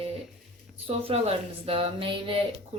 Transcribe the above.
Sofralarınızda meyve